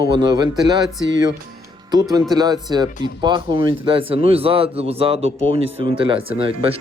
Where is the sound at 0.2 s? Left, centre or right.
Centre.